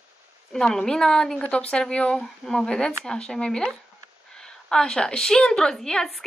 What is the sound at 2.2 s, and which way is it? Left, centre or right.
Speech, centre.